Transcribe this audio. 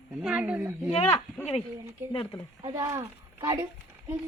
இங்கே வேணாம், இங்கே வை, இந்த இடத்துல. அதான் கடு.